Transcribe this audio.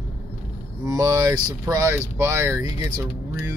My surprise buyer, he gets a really